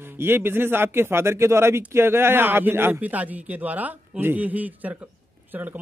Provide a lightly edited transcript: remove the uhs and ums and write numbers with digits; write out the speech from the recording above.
ये बिजनेस आपके फादर के द्वारा भी किया गया या आप मेरे पिताजी के द्वारा, उनकी ही चरण।